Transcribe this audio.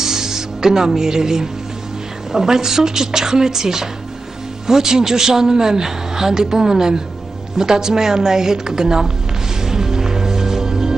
Գնամ երևի։ Բայց սուրճը չխմեցիր։ Ոչինչ, ուշանում եմ, հանդիպում ունեմ։ Մտածում էի Աննայի հետ կգնամ։